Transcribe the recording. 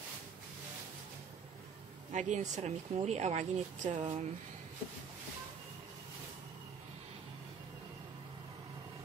عجينة سيراميك موري أو عجينة.